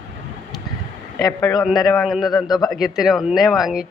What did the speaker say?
എപ്പോഴും 1.5 വാങ്ങുന്നത് എന്തോ ഭാഗ്യത്തിന് ഒന്നേ വാങ്ങി.